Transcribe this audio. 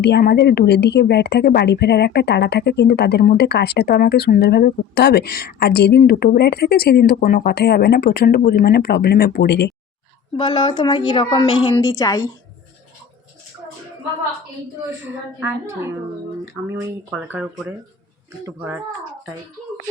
আমাদের দূরের দিকে ব্রাইড থাকে, বাড়ি ফেরার একটা তাড়া থাকে, কিন্তু তাদের মধ্যে কাজটা তো আমাকে সুন্দরভাবে করতে হবে। আর যেদিন দুটো ব্রাইড থাকে সেদিন তো কোনো কথাই হবে না, প্রচণ্ড পরিমাণে প্রবলেমে পড়ে যাই। বলো তোমার কীরকম মেহেন্দি চাই? আর আমি ওই কলকার উপরে একটু ভরাট টাইপ।